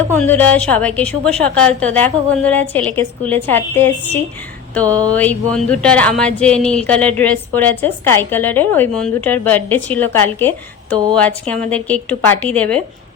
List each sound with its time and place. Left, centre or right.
0.1 s a woman's voice: centre